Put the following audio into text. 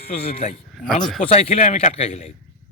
নাই, মানুষ পচাই খেলে আমি টাটকা খেলাই।